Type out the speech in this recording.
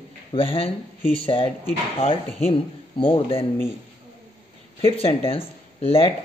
When he said it hurt him more than me. Fifth sentence, let